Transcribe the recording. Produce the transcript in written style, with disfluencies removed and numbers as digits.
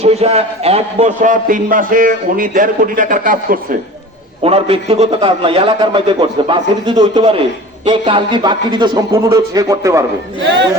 1 বছর 3 মাসে উনি 1.5 কোটি টাকার কাজ করছে। ওনার ব্যক্তিগত কাজ না, এলাকার মধ্যে করছে। বাসের যদি হইতে পারে এই কাজটি বাকি তো সম্পূর্ণ সে করতে পারবে।